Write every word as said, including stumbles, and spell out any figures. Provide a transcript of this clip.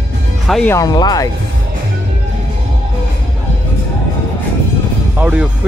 High on life. How do you feel?